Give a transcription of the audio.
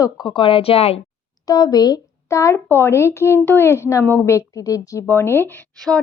লক্ষ্য করা যায়। তবে তারপরেই কিন্তু এস নামক ব্যক্তিদের জীবনে।